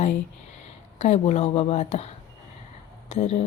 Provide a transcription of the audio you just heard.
काय बोलावं बाबा आता. तर.